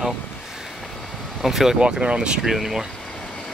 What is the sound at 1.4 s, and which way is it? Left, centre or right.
Speech, centre.